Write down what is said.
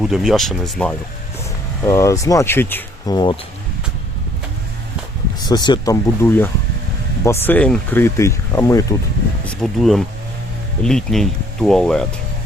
Будемо, я ще не знаю. Значить, от. Сусід там будує басейн критий, а ми тут збудуємо літній туалет.